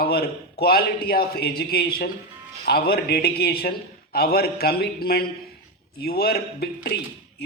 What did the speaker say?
Our quality of education, our dedication, our commitment, your victory.